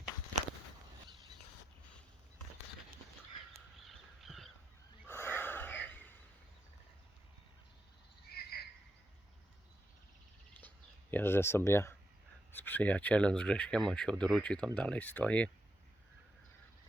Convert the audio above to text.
Jeżdżę sobie z przyjacielem, z Grześkiem, on się odwróci, tam dalej stoi.